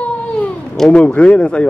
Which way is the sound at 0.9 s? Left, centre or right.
Centre.